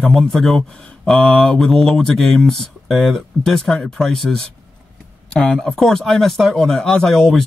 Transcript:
A month ago, with loads of games, discounted prices. And of course, I missed out on it, as I always